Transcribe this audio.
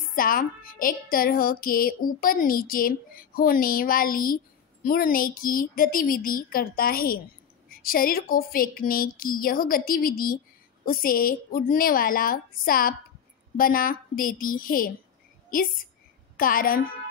हिस्सा एक तरह के ऊपर नीचे होने वाली मुड़ने की गतिविधि करता है। शरीर को फेंकने की यह गतिविधि उसे उड़ने वाला सांप बना देती है। इस कारण।